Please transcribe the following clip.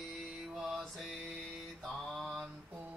દિવસે તાન.